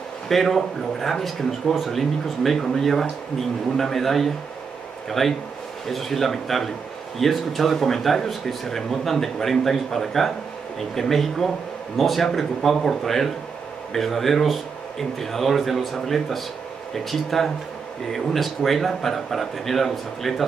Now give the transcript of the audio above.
Pero lo grave es que en los Juegos Olímpicos México no lleva ninguna medalla. Caray, eso sí es lamentable. Y he escuchado comentarios que se remontan de 40 años para acá, en que México no se ha preocupado por traer verdaderos entrenadores de los atletas, que exista una escuela para tener a los atletas.